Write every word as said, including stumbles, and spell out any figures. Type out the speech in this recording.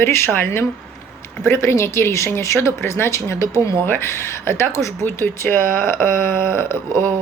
Вирішальним при прийнятті рішення щодо призначення допомоги також будуть